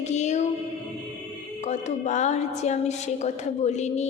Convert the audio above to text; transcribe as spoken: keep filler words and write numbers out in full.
গিয়েও কতবার যে আমি সে কথা বলিনি।